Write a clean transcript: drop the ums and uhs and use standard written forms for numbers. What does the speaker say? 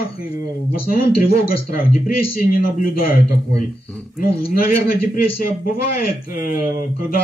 В основном тревога, страх. Депрессии не наблюдаю такой. Ну, наверное, депрессия бывает, когда